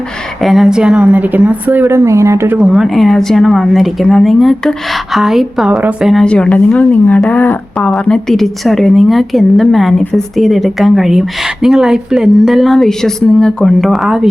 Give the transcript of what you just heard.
എനർജിയാണ് വന്നിരിക്കുന്നത്. സോ ഇവിടെ മെയിനായിട്ടൊരു വുമൺ എനർജിയാണ് വന്നിരിക്കുന്നത്. നിങ്ങൾക്ക് high power of energy ഉണ്ട്. നിങ്ങൾ നിങ്ങളുടെ പവറിനെ തിരിച്ചറിയും. നിങ്ങൾക്ക് എന്ത് മാനിഫെസ്റ്റ് ചെയ്തെടുക്കാൻ കഴിയും. നിങ്ങൾ ലൈഫിൽ എന്തെല്ലാം വിഷസ് നിങ്ങൾക്കുണ്ടോ ആ.